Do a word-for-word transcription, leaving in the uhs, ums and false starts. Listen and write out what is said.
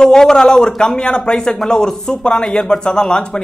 ஓவராலா ஒரு கம்மியான பிரைஸ் செக்மெண்ட்ல ஒரு சூப்பரான இயர்பட்ஸா தான் லான்ச் பண்ணி.